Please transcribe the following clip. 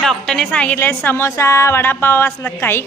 डॉक्टरने सांगितलंय समोसा, वडापाव असलं काही.